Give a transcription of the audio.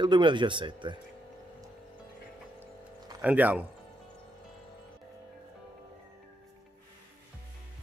Del 2017. Andiamo.